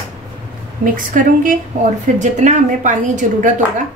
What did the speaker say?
Mix करूंगी और फिर जितना हमें पानी ज़रूरत होगा।